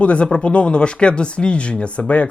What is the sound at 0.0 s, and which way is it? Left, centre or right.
Speech, left.